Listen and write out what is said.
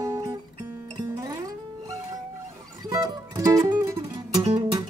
(no speech)